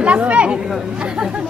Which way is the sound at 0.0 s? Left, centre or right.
Right.